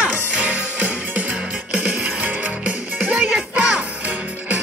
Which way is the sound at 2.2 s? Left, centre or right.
Right.